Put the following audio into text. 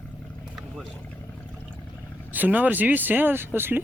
જનાવર જેવી છે અસલી.